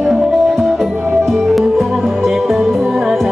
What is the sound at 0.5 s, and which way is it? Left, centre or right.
Music, centre.